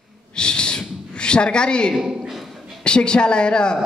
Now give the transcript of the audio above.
सरकारी शिक्षालय र।